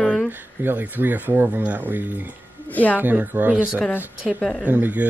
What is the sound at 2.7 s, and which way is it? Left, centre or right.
Speech, centre.